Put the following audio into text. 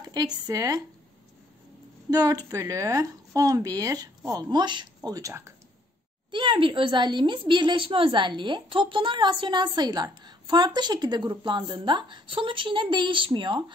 Eksi 4 bölü 11 olmuş olacak. Diğer bir özelliğimiz birleşme özelliği. Toplanan rasyonel sayılar farklı şekilde gruplandığında sonuç yine değişmiyor.